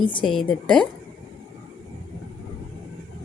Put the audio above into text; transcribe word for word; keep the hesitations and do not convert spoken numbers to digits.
ചെയ്തിട്ട്.